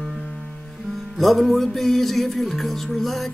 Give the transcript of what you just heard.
Loving would be easy if your colors were like.